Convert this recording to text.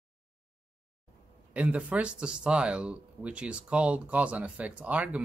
In the first style, which is called cause and effect argument,